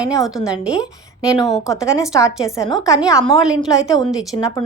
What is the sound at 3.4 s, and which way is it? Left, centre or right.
Speech, centre.